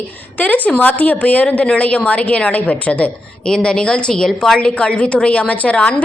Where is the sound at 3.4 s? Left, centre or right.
Centre.